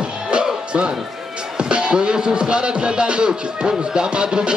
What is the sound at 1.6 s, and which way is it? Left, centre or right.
Speech, right.